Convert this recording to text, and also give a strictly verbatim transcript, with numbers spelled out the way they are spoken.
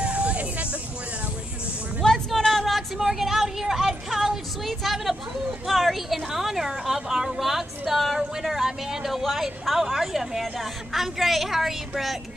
It said before that I was in the Mormon. What's going on, Roxy Morgan out here at College Suites having a pool party in honor of our rock star winner, Amanda White. How are you, Amanda? I'm great. How are you, Brooke?